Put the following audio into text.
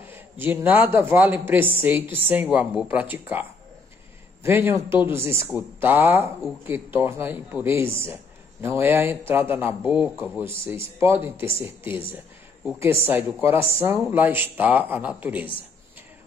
De nada valem preceitos sem o amor praticar. Venham todos escutar o que torna a impureza. Não é a entrada na boca, vocês podem ter certeza. O que sai do coração, lá está a natureza.